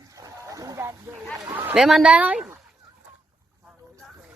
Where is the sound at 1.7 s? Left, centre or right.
Centre.